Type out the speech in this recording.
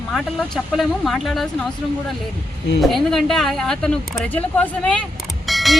మాటల్లో చెప్పలేము, మాట్లాడాల్సిన అవసరం కూడా లేదు. ఎందుకంటే అతను ప్రజల కోసమే ఈ